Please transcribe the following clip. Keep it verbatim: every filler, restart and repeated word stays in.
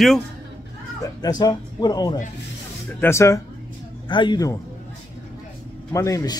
You? That's her? Where the owner at? That's her? How you doing? My name is